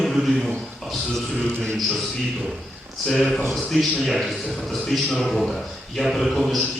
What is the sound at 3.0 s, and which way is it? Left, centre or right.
A man's voice, centre.